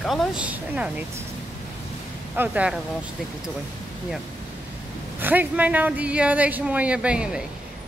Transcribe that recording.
Alles? En nou niet. Oh, daar hebben we onze dikke tooi. Ja. Geef mij nou deze mooie BMW.